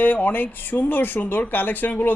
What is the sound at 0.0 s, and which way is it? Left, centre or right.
Speech, left.